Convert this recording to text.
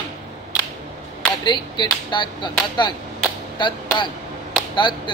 Tari kitak tatang tatang tak.